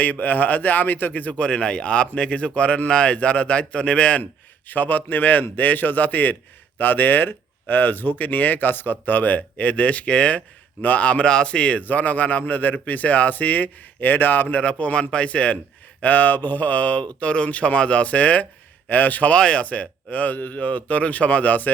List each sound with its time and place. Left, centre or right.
0.0 s speech: left
1.4 s speech: left
4.7 s speech: left
11.3 s speech: left
11.8 s speech: left
14.5 s speech: left
16.0 s speech: left
19.3 s speech: left